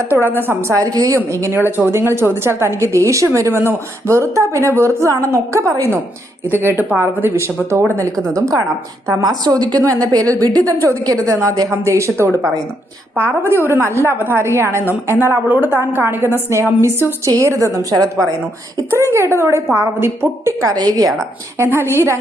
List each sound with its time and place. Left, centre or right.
0.1 s speech: right
0.8 s a woman's voice: right
1.7 s a woman's voice: right
6.5 s speech: right
8.1 s a woman's voice: centre
8.4 s a woman's voice: right
15.3 s a woman's voice: right
18.9 s a woman's voice: right
20.7 s a woman's voice: right
21.6 s a woman's voice: right